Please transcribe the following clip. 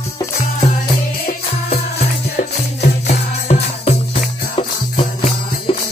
द्वारे का अजब नजारा, दुपट्टा माँ का लाल।